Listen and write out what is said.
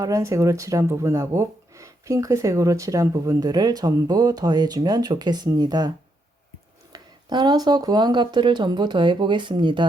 파란색으로 칠한 부분하고 핑크색으로 칠한 부분들을 전부 더해주면 좋겠습니다. 따라서 구한 값들을 전부 더해 보겠습니다.